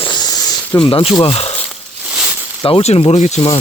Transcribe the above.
좀 난초가 나올지는 모르겠지만.